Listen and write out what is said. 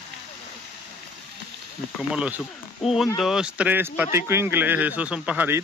¿Y cómo lo supo? 1, 2, 3, patico inglés, esos son pajaritos.